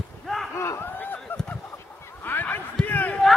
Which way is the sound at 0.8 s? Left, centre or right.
Left.